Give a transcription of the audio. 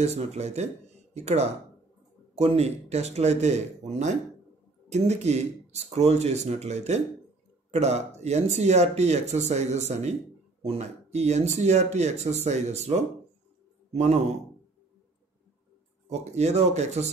చేసినట్లయితే ఇక్కడ కొన్ని టెస్టులు అయితే ఉన్నాయి. కిందికి స్క్రోల్ చేసినట్లయితే ఇక్కడ ఎన్సీఈఆర్టీ ఎక్సర్సైజెస్ అని ఉన్నాయి. ఈ ఎన్సీఈఆర్టీ ఎక్సర్సైజెస్లో మనం ఏదో ఒక ఎక్సర్సైజ్.